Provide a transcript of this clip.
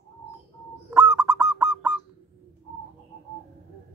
(no speech)